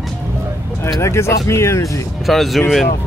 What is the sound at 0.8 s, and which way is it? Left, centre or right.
Speech, left.